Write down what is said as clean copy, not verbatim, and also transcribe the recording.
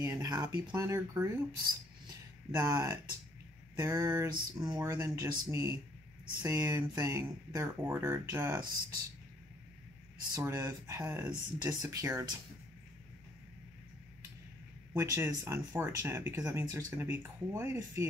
In Happy Planner groups that there's more than just me. Same thing, their order just sort of has disappeared, which is unfortunate because that means there's going to be quite a few.